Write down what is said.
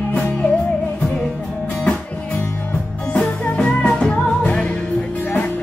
Yeah.